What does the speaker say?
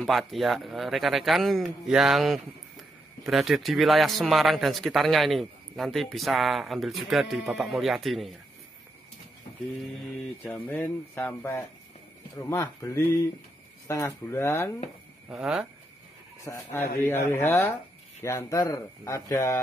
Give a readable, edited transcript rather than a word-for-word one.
Ya, rekan-rekan yang berada di wilayah Semarang dan sekitarnya ini nanti bisa ambil juga di Bapak Mulyadi ini ya. Dijamin sampai rumah, beli setengah bulan. Hari-hari H diantar, ada.